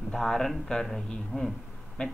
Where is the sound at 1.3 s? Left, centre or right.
Centre.